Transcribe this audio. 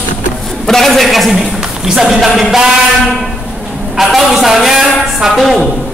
Pernah kan saya kasih bisa bintang-bintang atau misalnya satu.